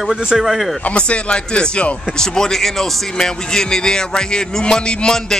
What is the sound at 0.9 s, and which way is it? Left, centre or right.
Speech, left.